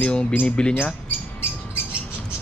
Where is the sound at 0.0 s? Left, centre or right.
Left.